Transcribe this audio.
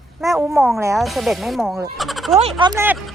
แม่อูมองแล้วเชเบตไม่มองเลย เฮ้ย ออมเล็ต